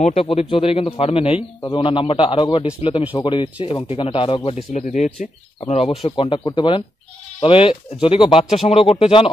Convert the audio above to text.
মুহূর্তে প্রদীপ চৌধুরী কিন্তু ফার্মে নেই, তবে ওনার নাম্বারটা আরও একবার ডিসপ্লেতে আমি শো করে দিচ্ছি এবং ঠিকানাটা আরও একবার ডিসপ্লেতে দিয়ে দিচ্ছি, আপনারা অবশ্যই কন্ট্যাক্ট করতে পারেন। তবে যদি কেউ বাচ্চা সংগ্রহ করতে চান,